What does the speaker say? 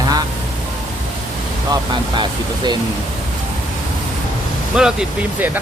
ฮะ ก็ประมาณ 80% เมื่อเราติดฟิล์มเสร็จนะ